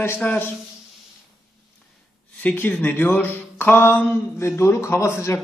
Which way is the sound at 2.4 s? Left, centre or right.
Left.